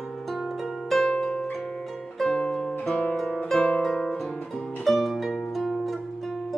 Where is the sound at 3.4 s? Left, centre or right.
Centre.